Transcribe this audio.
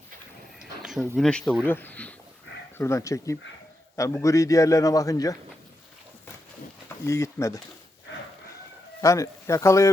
Şöyle güneş de vuruyor. Şuradan çekeyim. Yani bu gri diğerlerine bakınca iyi gitmedi. Yani yakalayabilir.